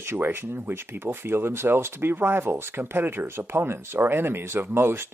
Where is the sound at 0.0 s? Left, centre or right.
Right.